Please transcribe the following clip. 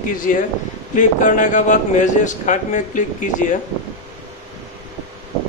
कीजिए। क्लिक करने के बाद मैजिक कार्ड में क्लिक कीजिए।